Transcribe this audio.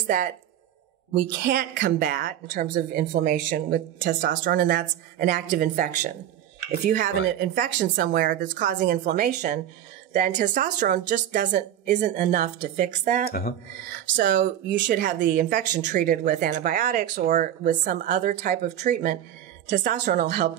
That we can't combat in terms of inflammation with testosterone, and that's an active infection. If you have an infection somewhere that's causing inflammation, then testosterone just isn't enough to fix that. So you should have the infection treated with antibiotics or with some other type of treatment. Testosterone will help.